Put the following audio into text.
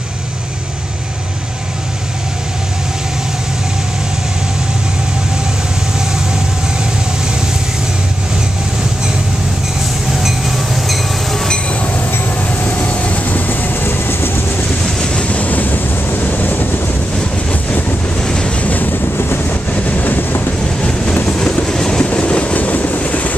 (no speech)